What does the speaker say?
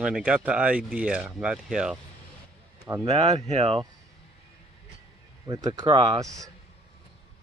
When I got the idea on that hill with the cross.